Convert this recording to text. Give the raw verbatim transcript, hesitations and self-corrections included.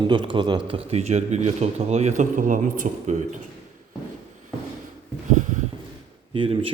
on dörd kvadratlıq digər bir yataq otağı. Yataq otaqlarımız çox böyükdür. iyirmi iki.